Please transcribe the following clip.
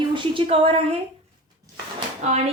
उशीची cover आहे. आणि.